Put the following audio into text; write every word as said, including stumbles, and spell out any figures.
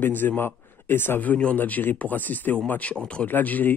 Benzema et sa venue en Algérie pour assister au match entre l'Algérie.